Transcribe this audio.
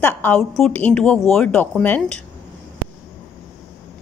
The output into a Word document.